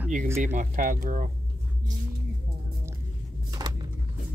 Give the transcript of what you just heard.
You can be my cowgirl.